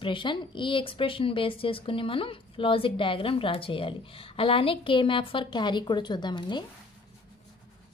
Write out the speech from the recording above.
ఈ expression base చేసుకుని మనం logic diagram draw చేయాలి. అలానే కే map for carry కూడా చూద్దామండి.